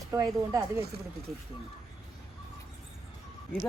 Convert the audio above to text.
ഇഷ്ടമായതുകൊണ്ട് അത് വെച്ച് പിടിപ്പിച്ചിരിക്കുകയാണ്. ഇത്.